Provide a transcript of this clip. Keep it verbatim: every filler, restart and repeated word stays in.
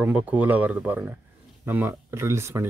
ரொம்ப கூலாக வருது பாருங்கள். நம்ம ரிலீஸ் பண்ணி.